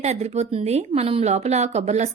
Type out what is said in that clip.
అదిరిపోతుంది. మనం లోపల కొబ్బరి.